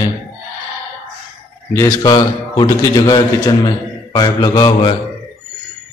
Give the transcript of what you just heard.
ये इसका हुड की जगह है, किचन में पाइप लगा हुआ है।